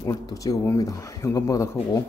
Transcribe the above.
오른쪽 찍어봅니다. 현관바닥하고.